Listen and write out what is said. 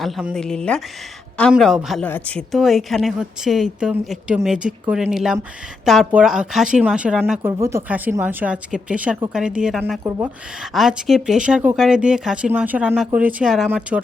আলহামদুলিল্লাহ আমরাও ভালো আছি। তো এখানে হচ্ছে এই তো একটু ম্যাজিক করে নিলাম, তারপর খাসির মাংস রান্না করব। তো খাসির মাংস আজকে প্রেশার কুকারে দিয়ে রান্না করব। আজকে প্রেশার কুকারে দিয়ে খাসির মাংস রান্না করেছি। আর আমার ছোট